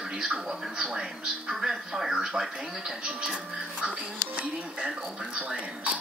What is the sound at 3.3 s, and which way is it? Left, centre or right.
Speech, right.